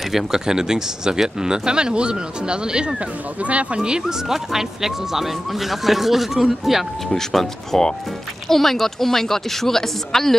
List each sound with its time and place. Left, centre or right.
0.1 s speech: centre
3.4 s speech: right
4.3 s speech: centre
7.2 s speech: centre